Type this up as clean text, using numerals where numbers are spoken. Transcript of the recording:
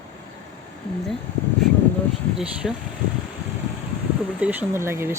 সুন্দর দৃশ্য, উপর থেকে সুন্দর লাগে বেশি।